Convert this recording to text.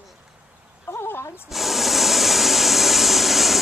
Oh, I'm.